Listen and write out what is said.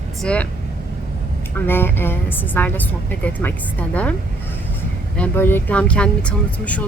Ve sizlerle sohbet etmek istedim. Böylelikle hem kendimi tanıtmış.